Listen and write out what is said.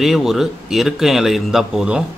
ஒரே ஒரு எருக்கம் இலை இருந்தால் போதும்.